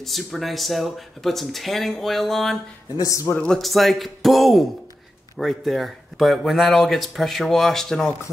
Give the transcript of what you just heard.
It's super nice out. I put some tanning oil on, and this is what it looks like. Boom! Right there. But when that all gets pressure washed and all clean,